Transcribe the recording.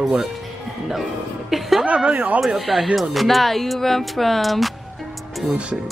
Or what? No. I'm not running all the way up that hill, nigga. Nah, you run from... Let's see.